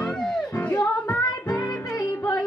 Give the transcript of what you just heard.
You're my baby boy.